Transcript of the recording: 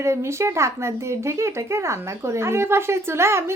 মিশিয়ে ঢাকনা দিয়ে ঢেকে এটাকে রান্না করে নিই। আর এপাশে চুলায় আমি